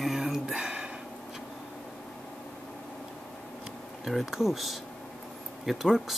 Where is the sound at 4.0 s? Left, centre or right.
Centre.